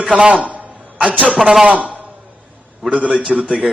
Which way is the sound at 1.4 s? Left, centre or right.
Centre.